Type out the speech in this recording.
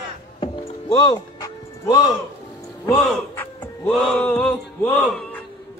Whoa, whoa, whoa, whoa, whoa.